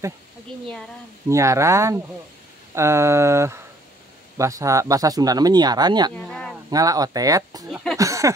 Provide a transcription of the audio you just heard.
Lagi nyiaran. Nyiaran. Bahasa Sunda namanya nyiarannya. Nyiaran. Ngala otet.